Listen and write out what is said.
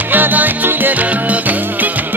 ያላንቺ ሌላ።